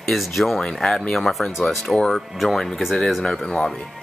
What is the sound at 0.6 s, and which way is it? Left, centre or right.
Speech, centre.